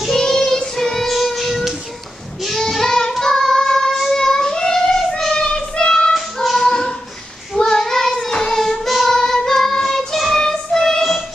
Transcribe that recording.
Be true. Will I follow his example? Would I live more righteously?